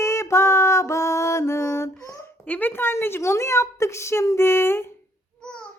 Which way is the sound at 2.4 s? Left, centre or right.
Left.